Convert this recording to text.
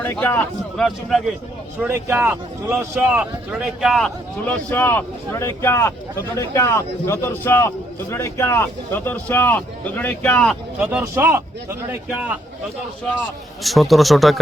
টাকা 1500 লাগে 16 টাকা 1600 16 টাকা 1600 16 টাকা 17 টাকা 1700 17 টাকা 1700 17 টাকা 1700 17 টাকা 1700। 1700 টাকা।